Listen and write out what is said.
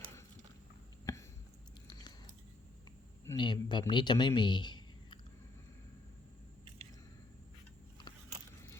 นี่แบบนี้จะไม่มี